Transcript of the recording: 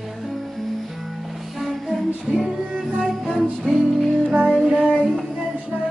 Seid ganz still, weil der Igel.